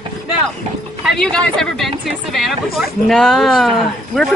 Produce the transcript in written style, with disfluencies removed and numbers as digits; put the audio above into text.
Now, have you guys ever been to Savannah before? No. We're from